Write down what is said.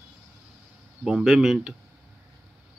Bombay Mint.